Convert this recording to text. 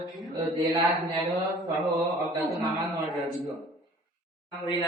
জেলা, ঝিনাইদহ সহ অজ্ঞাতনামা 9 দিল।